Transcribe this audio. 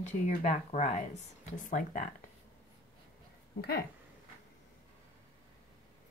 To your back rise, just like that. Okay.